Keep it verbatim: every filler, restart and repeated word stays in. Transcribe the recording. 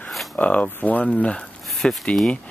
of one fifty.